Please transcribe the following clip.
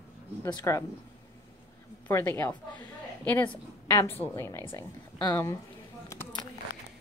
The scrub for the e.l.f. It is absolutely amazing.